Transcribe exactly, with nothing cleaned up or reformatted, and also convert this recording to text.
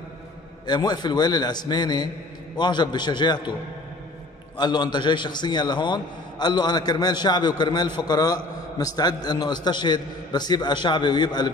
قام وقف الوالي العثماني وأعجب بشجاعته، قال له أنت جاي شخصيا لهون؟ قال له أنا كرمال شعبي وكرمال الفقراء مستعد أنه استشهد، بس يبقى شعبي ويبقى.